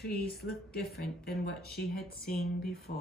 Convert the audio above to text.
Trees looked different than what she had seen before.